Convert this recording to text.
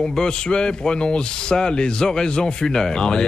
Bossuet prononça les oraisons funèbres.